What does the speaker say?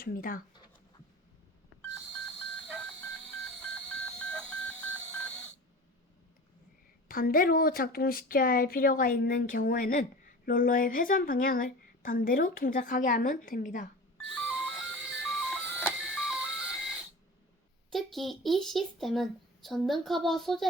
줍니다. 반대로 작동시켜야 할 필요가 있는 경우에는 롤러의 회전 방향을 반대로 동작하게 하면 됩니다. 특히 이 시스템은 전등 커버 소재.